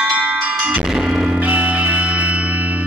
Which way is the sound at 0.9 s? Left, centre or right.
Centre.